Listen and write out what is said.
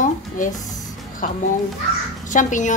Es jamón, champiñón.